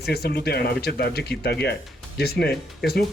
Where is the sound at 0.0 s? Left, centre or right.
Left.